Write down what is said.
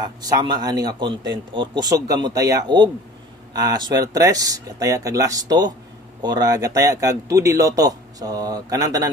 Sama ani nga content or kusog ka mo taya og Swertres, gataya kag Lasto or gataya kag 2D Lotto. So kanang tanan.